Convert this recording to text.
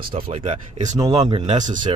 Stuff like that. It's no longer necessary.